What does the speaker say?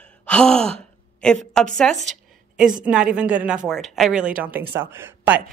Oh, if obsessed is not even good enough word. I really don't think so. But